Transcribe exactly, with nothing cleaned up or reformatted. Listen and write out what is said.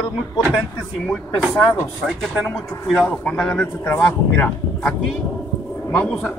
Muy potentes y muy pesados. Hay que tener mucho cuidado cuando hagan este trabajo. Mira, aquí vamos a,